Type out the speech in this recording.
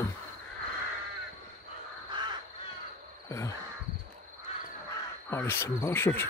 Evo. Ali sam baš očekivao.